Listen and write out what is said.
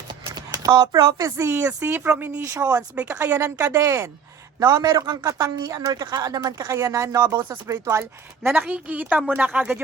Oh, prophecy, see, premonitions, may kakayanan ka din. No, meron kang katangian or kakaalaman, kakayanan, no, about sa spiritual, na nakikita mo na kagad.